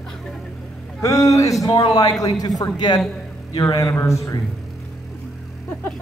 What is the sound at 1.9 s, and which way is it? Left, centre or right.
Speech, left.